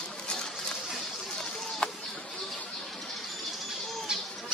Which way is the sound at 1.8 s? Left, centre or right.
Left.